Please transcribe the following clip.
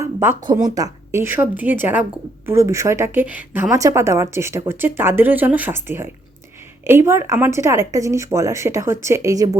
বা ক্ষমতা এইসব দিয়ে যারা পুরো বিষয়টাকে ধামাচাপা দেওয়ার চেষ্টা করছে তাদেরও যেন শাস্তি হয়। এইবার আমার যেটা আরেকটা জিনিস বলার সেটা হচ্ছে এই যে।